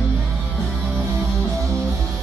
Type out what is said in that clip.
(no speech)